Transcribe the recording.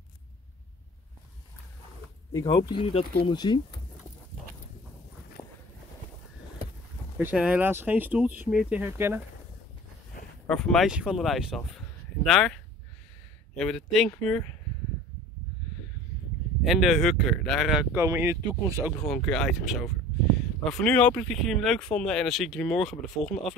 Ik hoop dat jullie dat konden zien. Er zijn helaas geen stoeltjes meer te herkennen. Maar voor mij is hij van de lijst af. En daar hebben we de tankmuur en de hukker. Daar komen in de toekomst ook nog wel een keer items over. Maar voor nu hoop ik dat jullie hem leuk vonden en dan zie ik jullie morgen bij de volgende aflevering.